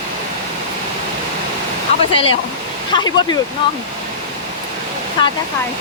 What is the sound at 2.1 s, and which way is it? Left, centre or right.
Speech, left.